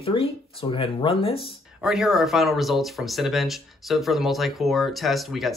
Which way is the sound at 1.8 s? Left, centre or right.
Centre.